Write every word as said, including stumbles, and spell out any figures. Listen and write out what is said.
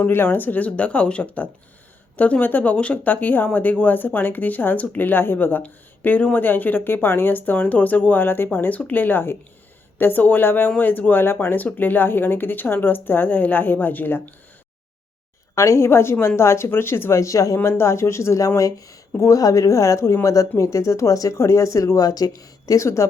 तोंडी लावण्यासाठी सुद्धा खाऊ शकतात. तर तुम्ही आता बघू शकता की ह्यामध्ये गुळाचं पाणी किती छान सुटलेलं आहे बघा. पेरूमध्ये ऐंशी टक्के पाणी असतं आणि थोडंसं गुळाला ते पाणी सुटलेलं आहे. त्याचं ओलाव्यामुळेच गुळाला पाणी सुटलेलं आहे आणि किती छान रस तयार झालेला आहे भाजीला. आणि ही भाजी मंद आचेवर शिजवायची आहे. मंद आचेवर शिजवल्यामुळे गूळ हा विरघळायला थोडी मदत मिळते. जर थोडेसे खडे असेल गुळाचे ते सुद्धा.